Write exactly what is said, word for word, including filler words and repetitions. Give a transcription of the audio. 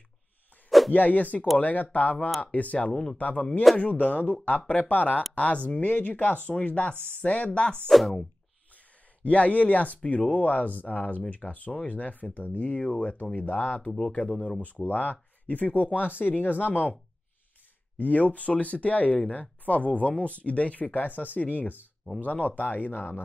E aí esse colega tava, esse aluno estava me ajudando a preparar as medicações da sedação. E aí ele aspirou as, as medicações, né? Fentanil, etomidato, bloqueador neuromuscular, e ficou com as seringas na mão. E eu solicitei a ele, né? Por favor, vamos identificar essas seringas. Vamos anotar aí na, na